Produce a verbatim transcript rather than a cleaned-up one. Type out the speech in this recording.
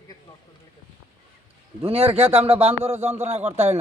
দুনিয়ার ক্ষেত আমরা বান্দরের যন্ত্রণা করতে পারি না।